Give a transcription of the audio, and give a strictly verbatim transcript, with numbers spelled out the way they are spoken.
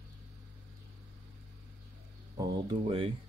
All the way.